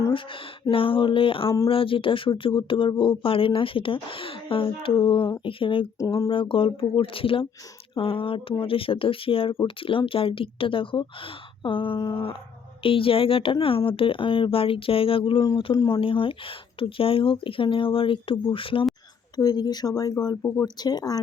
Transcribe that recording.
না হলে আমরা যেটা সহ্য করতে পারবো ও পারে না সেটা। তো এখানে আমরা গল্প করছিলাম আর তোমাদের সাথেও শেয়ার করছিলাম। চারিদিকটা দেখো, এই জায়গাটা না আমাদের বাড়ির জায়গাগুলোর মতন মনে হয়। তো যাই হোক, এখানে আবার একটু বসলাম। তো এদিকে সবাই গল্প করছে আর।